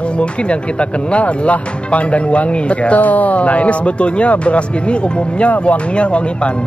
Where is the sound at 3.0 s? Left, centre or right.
Left.